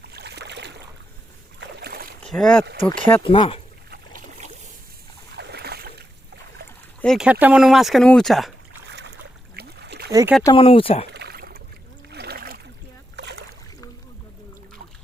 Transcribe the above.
ক্ষেত তো ক্ষেত না, এই ক্ষেতটা মনে হয় মাঝখানে উঁচা, এই ক্ষেতটা মনে উঁচা।